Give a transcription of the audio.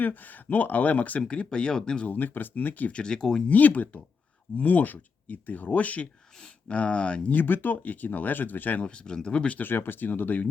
Ну, але Максим Кріппа є одним з головних представників, через якого нібито можуть іти гроші, нібито, які належать, звичайно, Офісу президента. Вибачте, що я постійно додаю.